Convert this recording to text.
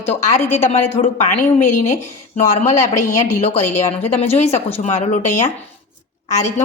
તો આ રીતે તમારે થોડું પાણી ઉમેરીને નોર્મલ આપણે અહીંયા ઢીલો કરી લેવાનો છે. તમે જોઈ શકો છો, મારો લોટ અહીંયા આ રીતનો.